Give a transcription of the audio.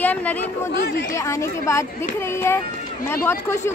PM Narendra Modi ji के आने के बाद दिख रही है। मैं बहुत खुश हूँ।